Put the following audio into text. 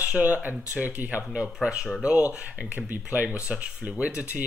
And Turkey have no pressure at all and can be playing with such fluidity.